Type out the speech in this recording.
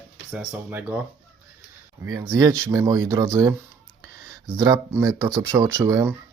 Sensownego. Więc jedźmy, moi drodzy. Zdrapmy to, co przeoczyłem.